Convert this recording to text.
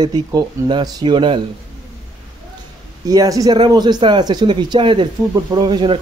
Atlético Nacional. Y así cerramos esta sesión de fichajes del fútbol profesional.